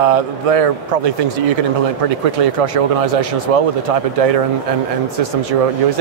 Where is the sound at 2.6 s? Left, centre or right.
Right.